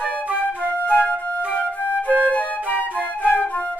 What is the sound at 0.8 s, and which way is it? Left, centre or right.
Flute, left.